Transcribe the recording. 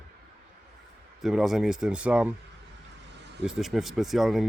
Tym razem jestem sam. Jesteśmy w specjalnym